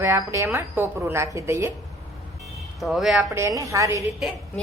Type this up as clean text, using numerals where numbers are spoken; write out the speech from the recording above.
હવે આપણે એમાં ટોપરું નાખી દઈએ. તો હવે આપણે એને સારી રીતે